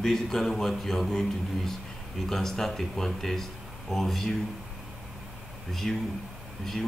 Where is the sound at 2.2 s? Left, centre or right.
Centre.